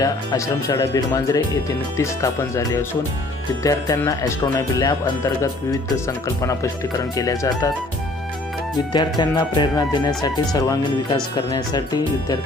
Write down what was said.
आश्रमशाळा बेलमांजरे येथे नुकतीच स्थापन झाली असून विद्यार्थ्यांना ॲस्ट्रॉनॉमी लॅब अंतर्गत विविध संकल्पना स्पष्टीकरण केल्या जातात. विद्यार्थ्यांना प्रेरणा देण्यासाठी, सर्वांगीण विकास करण्यासाठी. विद्यार्थी.